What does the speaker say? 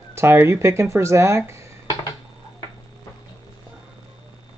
Ty, are you picking for Zach?